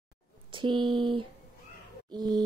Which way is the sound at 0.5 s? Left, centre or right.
Centre.